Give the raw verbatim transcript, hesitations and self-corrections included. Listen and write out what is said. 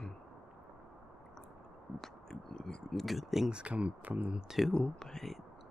Good things come from them too, but it,